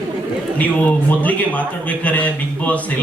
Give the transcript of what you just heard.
ನೀವು ಮೊದಲಿಗೆ ಮಾತಾಡ್ಬೇಕಾದ್ರೆ ಬಿಗ್ ಬಾಸ್.